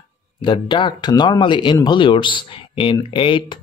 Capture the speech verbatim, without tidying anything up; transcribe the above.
The duct normally involutes in eight.